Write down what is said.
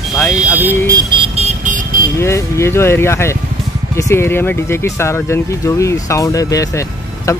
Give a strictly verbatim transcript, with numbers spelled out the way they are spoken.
भाई अभी ये ये जो एरिया है, इसी एरिया में डीजे की सार्वजन की जो भी साउंड है, बेस है, सब।